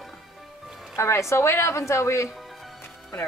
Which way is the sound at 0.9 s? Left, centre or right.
Left.